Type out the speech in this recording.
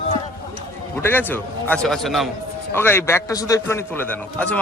উঠে গেছো? আচ্ছা আচ্ছা, নামো। ওকে, এই ব্যাগটা শুধু একটুখানি তুলে দেন। আচ্ছা।